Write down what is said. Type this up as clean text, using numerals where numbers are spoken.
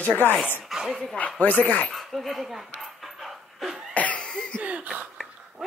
Where's your guys? Where's the guy? Where's the guy? Go get the guy.